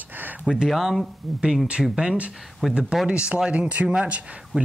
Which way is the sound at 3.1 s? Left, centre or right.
Right.